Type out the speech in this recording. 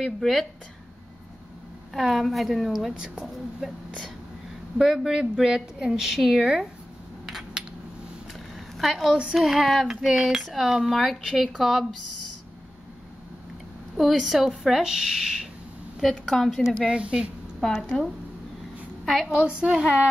Brit. I don't know what's called, but Burberry Brit and Sheer. I also have this Marc Jacobs Ooh So Fresh that comes in a very big bottle. I also have